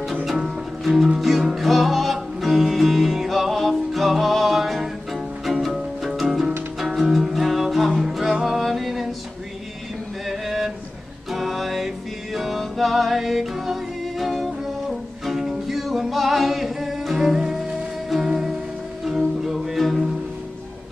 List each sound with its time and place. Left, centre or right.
0.1 s music: centre
10.2 s a sound: centre
11.3 s music: centre